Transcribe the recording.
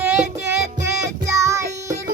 যেতে চাইলে।